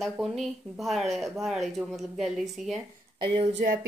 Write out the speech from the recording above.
कोनी, बाहर वाली जो मतलब गैलरी सी है। और यो जय।